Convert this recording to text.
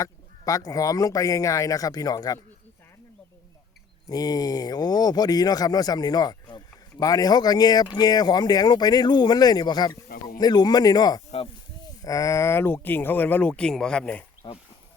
ปักหอมลงไปง่ายๆนะครับ พี่น้องครับ นี่โอ้พอดีเนาะครับเนาะซ้ำนี่เนาะ บาดนี้เขาก็แง่แง่หอมแดงลงไปในรูมันเลยนี่บ่ครับ ครับผม ในหลุมมันนี่เนาะ ครับ ลูกกิ่งเขาเอิ้นว่าลูกกิ่งบ่ครับเนี่ย ครับ